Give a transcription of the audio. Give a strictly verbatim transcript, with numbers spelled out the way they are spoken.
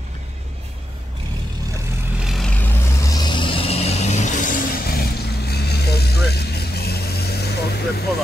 Close grip. Close grip pull up.